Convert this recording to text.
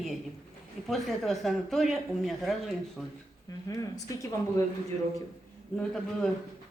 Едем. И после этого санатория у меня сразу инсульт. Угу. Скільки вам було тоді років? Ну, это было.